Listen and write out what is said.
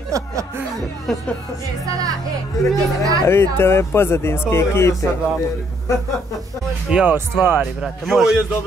A vidite ove pozadinske ekipe. Jao, stvari, brate, može.